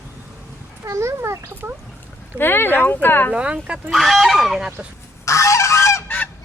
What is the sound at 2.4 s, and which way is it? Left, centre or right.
Speech, left.